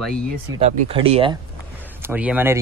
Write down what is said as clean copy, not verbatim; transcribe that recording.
भाई ये सीट आपकी खड़ी है और ये मैंने।